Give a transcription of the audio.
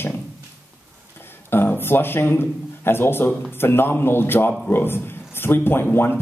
Flushing has also phenomenal job growth, 3.1.